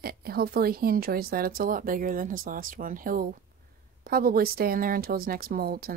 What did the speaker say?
Hopefully he enjoys that. It's a lot bigger than his last one. He'll probably stay in there until his next molt, and